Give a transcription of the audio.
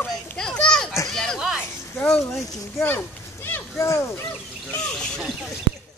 Go. Go. You gotta watch. Go, Lincoln, go. Go.